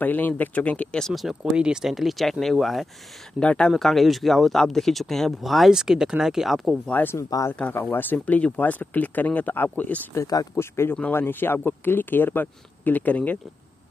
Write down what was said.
पहले ही देख चुके हैं कि SMS में कोई रिसेंटली चैट नहीं हुआ है। डाटा में कहाँ का यूज किया हो तो आप देख ही चुके हैं। वॉइस के देखना है कि आपको वॉइस में बात कहाँ का हुआ है। सिंपली जो वॉइस पर क्लिक करेंगे तो आपको इस प्रकार का कुछ पेज ओपन होगा। नीचे आपको क्लिक here पर क्लिक करेंगे।